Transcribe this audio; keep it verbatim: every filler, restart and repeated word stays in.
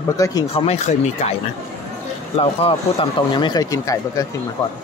เบอร์เกอร์คิงเขาไม่เคยมีไก่นะ เราก็พูดตามตรงยังไม่เคยกินไก่เบอร์เกอร์คิงมาก่อน